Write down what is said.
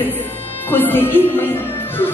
Ko'zga ilmay.